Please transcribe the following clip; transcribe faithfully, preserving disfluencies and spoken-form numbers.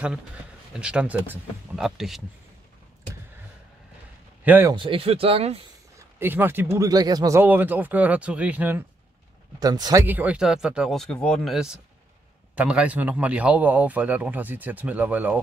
Kann instand setzen und abdichten. Ja, Jungs, ich würde sagen, ich mache die Bude gleich erstmal sauber, wenn es aufgehört hat zu regnen. Dann zeige ich euch das, was daraus geworden ist. Dann reißen wir nochmal die Haube auf, weil darunter sieht es jetzt mittlerweile auch